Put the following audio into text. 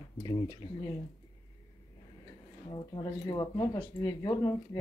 Удлинитель. Длинный. Вот он разбил окно, потому что дверь дернул.